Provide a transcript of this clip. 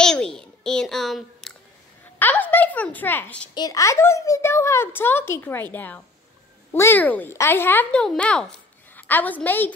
Alien, and I was made from trash, and I don't even know how I'm talking right now. Literally, I have no mouth. I was made.